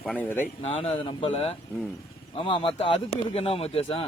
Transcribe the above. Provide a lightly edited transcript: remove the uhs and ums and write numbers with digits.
பனை விதை. நானும் அதை நம்பல. ஆமா, மத்த அதுக்கு இதுக்கு என்ன வித்தியாசம்?